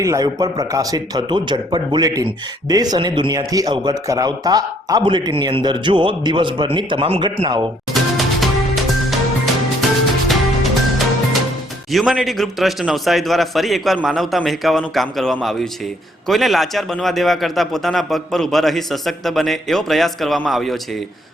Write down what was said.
Live પર પ્રકાશિત થતું ઝટપટ બુલેટિન, દેશ અને દુનિયાથી અવગત કરાવતા આ બુલેટિનની અંદર જુઓ દિવસભરની તમામ ઘટનાઓ. Humanity group trust Navsari દ્વારા ફરી એકવાર માનવતા મહેકાવવાનું કામ કરવામાં આવ્યું છે. કોઈને લાચાર બનવા દેવા કરતાં પોતાના પગ પર ઊભા રહી સશક્ત બને એવો પ્રયાસ કરવામાં આવ્યો છે.